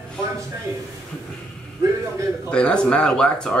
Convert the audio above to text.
I'm staying. Really, I'm getting the Dang, that's mad whack to